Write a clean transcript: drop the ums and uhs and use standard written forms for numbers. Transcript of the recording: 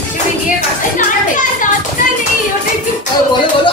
বলো বলো।